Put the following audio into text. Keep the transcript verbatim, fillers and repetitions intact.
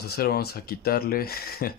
A hacer, vamos a quitarle.